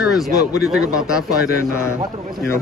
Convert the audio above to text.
What do you think about that fight and you know?